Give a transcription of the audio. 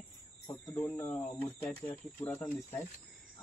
फक्त दोन मूर्त्या आहेत त्या की पुरातन दिसत आहेत.